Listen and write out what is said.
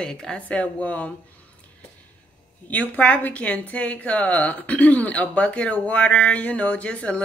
I said, well, you probably can take a bucket of water, you know, just a